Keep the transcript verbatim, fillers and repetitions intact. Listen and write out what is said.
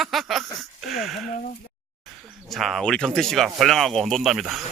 자, 우리 경태 씨가 벌량하고 논답니다.